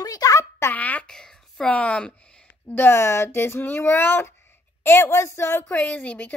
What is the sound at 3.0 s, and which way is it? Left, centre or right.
Speech, left.